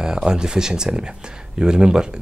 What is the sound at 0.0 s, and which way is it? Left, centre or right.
Speech, centre.